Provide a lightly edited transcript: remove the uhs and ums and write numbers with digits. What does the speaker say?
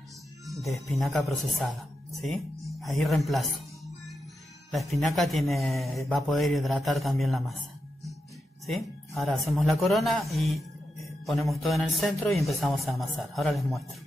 De espinaca procesada, ¿sí? Ahí reemplazo. La espinaca va a poder hidratar también la masa, ¿sí? Ahora hacemos la corona y ponemos todo en el centro y empezamos a amasar. Ahora les muestro.